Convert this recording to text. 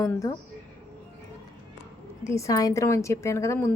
ఉందో. ఇది సాయంత్రం అని చెప్పాను కదా, ముందు.